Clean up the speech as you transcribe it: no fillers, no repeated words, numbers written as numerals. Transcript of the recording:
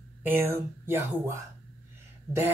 Am Yahuwah. That